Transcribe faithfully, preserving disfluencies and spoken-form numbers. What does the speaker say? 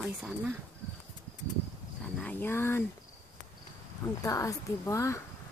Ay, sana. Sana, ayan. Ang taas, diba?